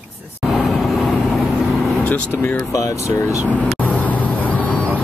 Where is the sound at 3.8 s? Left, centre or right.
Left.